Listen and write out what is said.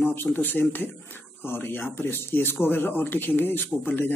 Option तो same थे, और यहाँ पर इसको अगर और लिखेंगे, इसको ऊपर ले।